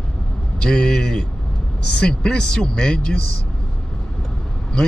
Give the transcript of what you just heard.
De Simplício Mendes, no